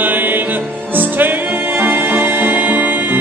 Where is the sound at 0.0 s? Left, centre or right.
Right.